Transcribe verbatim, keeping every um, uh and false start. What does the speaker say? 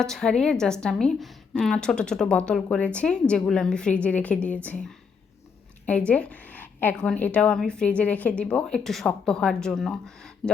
ছাড়িয়ে জাস্ট আমি ছোট ছোট বোতল করেছি, যেগুলো আমি ফ্রিজে রেখে দিয়েছি। এই যে এখন এটাও আমি ফ্রিজে রেখে দিব একটু শক্ত হওয়ার জন্য।